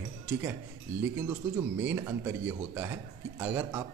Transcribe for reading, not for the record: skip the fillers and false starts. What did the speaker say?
ठीक है। लेकिन दोस्तों जो मेन अंतर ये होता है कि अगर आप